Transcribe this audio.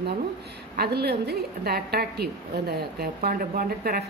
இருந்தாலும் அதில் வந்து அந்த அட்ராக்டிவ் அந்த பாண்டட்.